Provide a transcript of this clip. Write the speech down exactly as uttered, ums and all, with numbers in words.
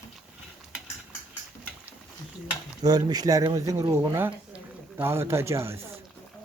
Ölmüşlerimizin ruhuna dağıtacağız.